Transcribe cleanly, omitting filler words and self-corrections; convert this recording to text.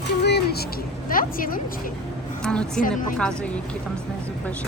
Ялиночки. Да, це ялиночки? А ну ціни показує, які там знизу пише.